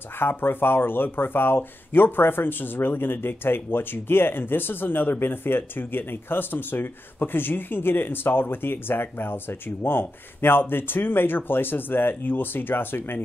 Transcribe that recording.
High profile or low profile. Your preference is really going to dictate what you get, and this is another benefit to getting a custom suit because you can get it installed with the exact valves that you want. Now, the two major places that you will see dry suit